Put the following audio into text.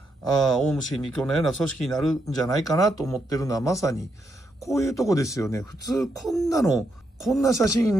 オウム真理教のような組織になるんじゃないかなと思ってるのはまさにこういうとこですよね。普通こんな写真。